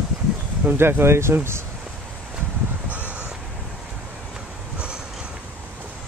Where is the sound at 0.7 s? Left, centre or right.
Right.